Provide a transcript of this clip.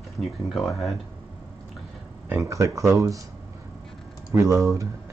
Then you can go ahead and click close, reload,